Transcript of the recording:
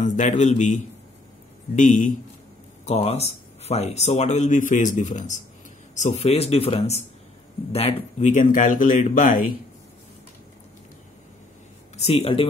That will be d cos phi. So what will be phase difference? So phase difference that we can calculate by, see, ultimately.